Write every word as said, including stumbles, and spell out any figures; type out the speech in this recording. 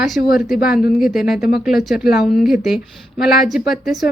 अशी वरती बांधून घेते, नाही तर मग क्लचर लावून घेते. मला अजिबात ते.